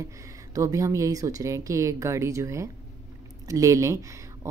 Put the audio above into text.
तो अभी हम यही सोच रहे हैं कि एक गाड़ी जो है ले लें।